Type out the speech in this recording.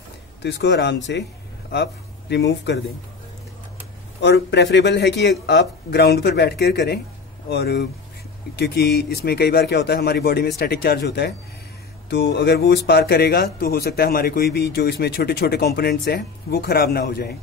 तो इसको आराम से आप रिमूव कर दें। और प्रेफरेबल है कि आप ग्राउंड पर बैठकर करें, और क्योंकि इसमें कई बार क्या होता है, हमारी बॉडी में स्टैटिक चार्ज होता है, तो अगर वो स्पार्क करेगा तो हो सकता है हमारे कोई भी जो इसमें छोटे छोटे कंपोनेंट्स हैं वो ख़राब ना हो जाएं।